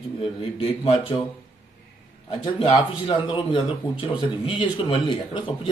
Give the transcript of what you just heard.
Date మార్చావు? అంటే మీ ఆఫీసులో అందరూ మీరు అందరూ కూర్చొని ఒకసారి రివ్యూ చేసుకుని మళ్ళీ ఎక్కడో తప్పు.